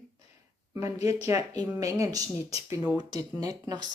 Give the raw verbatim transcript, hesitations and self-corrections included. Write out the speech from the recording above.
Man wird ja im Mengenschnitt benotet, nicht nach